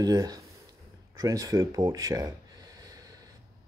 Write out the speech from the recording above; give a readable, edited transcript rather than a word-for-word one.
The transfer port show.